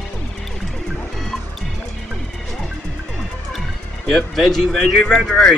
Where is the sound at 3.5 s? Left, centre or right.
Centre.